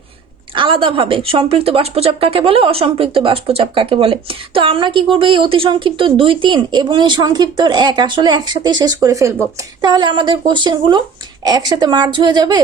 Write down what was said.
আলাদাভাবে, সম্পৃক্ত বাষ্পচাপ কাকে বলে, অসম্পৃক্ত বাষ্পচাপ কাকে বলে। তো আমরা কি করবো, এই অতি সংক্ষিপ্ত 2-3 এবং এই সংক্ষিপ্তর 1 আসলে একসাথে শেষ করে ফেলবো, তাহলে আমাদের কোশ্চেনগুলো একসাথে মার্জ হয়ে যাবে।